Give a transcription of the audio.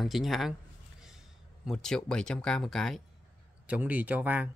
Hàng chính hãng, 1.700.000 một cái, chống lì cho vang.